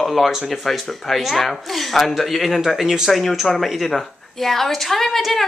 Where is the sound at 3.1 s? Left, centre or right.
Centre.